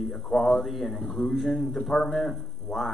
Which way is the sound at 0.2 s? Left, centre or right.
Left.